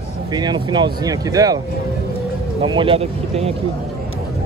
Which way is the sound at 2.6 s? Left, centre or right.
Centre.